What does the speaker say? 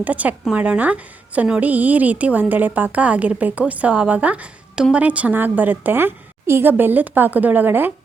ಅಂತ ಚೆಕ್ ಮಾಡೋಣ. ಸೊ ನೋಡಿ, ಈ ರೀತಿ ಒಂದೆಳೆ ಪಾಕ ಆಗಿರಬೇಕು. ಸೊ ಆವಾಗ ತುಂಬಾ ಚೆನ್ನಾಗಿ ಬರುತ್ತೆ. ಈಗ ಬೆಲ್ಲದ ಪಾಕದೊಳಗಡೆ.